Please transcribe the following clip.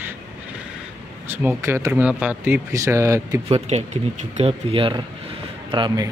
Semoga Terminal Pati bisa dibuat kayak gini juga biar rame.